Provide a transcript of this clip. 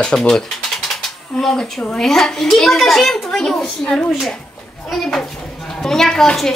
Что будет? Много чего. Иди покажи им твое оружие. У меня, короче,